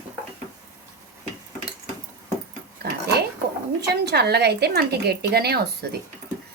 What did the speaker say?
కాదే కొంచెం చల్లగా అయితే మనకి గట్టిగానే వస్తుంది.